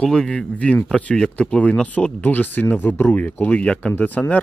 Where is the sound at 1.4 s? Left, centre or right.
Left.